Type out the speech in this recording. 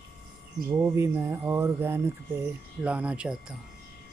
वो भी मैं ऑर्गेनिक पे लाना चाहता हूँ।